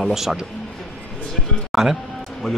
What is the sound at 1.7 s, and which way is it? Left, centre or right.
Speech, centre.